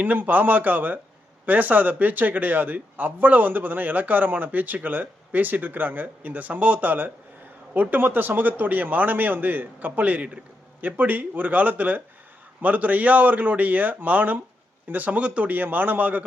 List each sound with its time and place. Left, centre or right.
0.0 s speech: right
10.8 s speech: right